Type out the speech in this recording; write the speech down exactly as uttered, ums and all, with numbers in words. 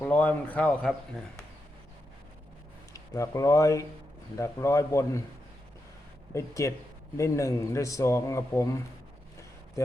ร้อยมันเข้าครับนะ หลักร้อยหลักร้อยบน ได้เจ็ดได้หนึ่งได้สองครับผม